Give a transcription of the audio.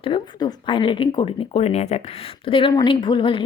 হবে, তো final editing করে নেওয়া যাক। তো দেখলাম অনেক ভুলভাল।